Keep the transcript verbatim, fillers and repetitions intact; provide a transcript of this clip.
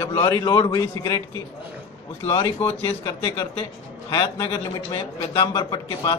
जब lorry load हुई cigarette की, उस लॉरी को चेस करते करते हयात नगर लिमिट में पेद्दाम्बरपट के पास।